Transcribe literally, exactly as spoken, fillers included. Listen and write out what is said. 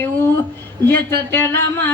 ज्याचं त्याला.